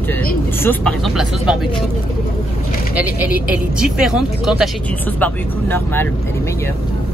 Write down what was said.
Sauce, par exemple, la sauce barbecue, elle est différente que quand tu achètes une sauce barbecue normale. Elle est meilleure.